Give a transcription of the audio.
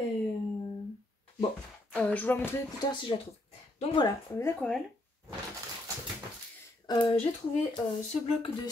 Bon, je vous la montrerai plus tard si je la trouve. Donc voilà, les aquarelles. J'ai trouvé ce bloc de